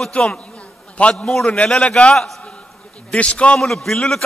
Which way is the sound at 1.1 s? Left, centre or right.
Centre.